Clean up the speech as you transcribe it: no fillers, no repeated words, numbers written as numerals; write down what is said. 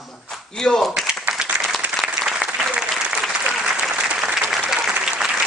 Io quest'anno.